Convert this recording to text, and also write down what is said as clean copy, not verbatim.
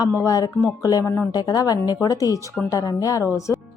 అమ్మవారికి మొక్కులు ఏమన్నా ఉంటాయి కదా, అవన్నీ కూడా తీర్చుకుంటారండి ఆ రోజు.